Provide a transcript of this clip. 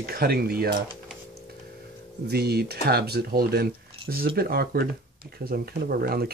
Cutting the tabs that hold it in. This is a bit awkward because I'm kind of around the